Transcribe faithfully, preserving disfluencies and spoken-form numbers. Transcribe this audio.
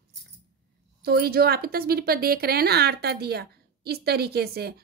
तो ये जो आप तस्वीर पर देख रहे हैं ना आरता दिया, इस तरीके से।